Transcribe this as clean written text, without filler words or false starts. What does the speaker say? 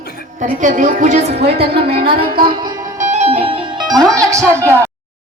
तरी त्या देवपूजेचं फळ त्यांना मिळणार आहे का? नाही. म्हणून लक्षात घ्या.